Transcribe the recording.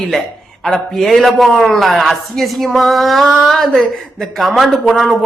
அட பேயில போகலாம், அசிங்க அசிங்கமா இந்த கமாண்டு போடான்னு.